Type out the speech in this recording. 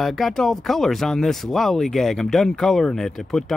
Got all the colors on this Lollygag. I'm done coloring it. I put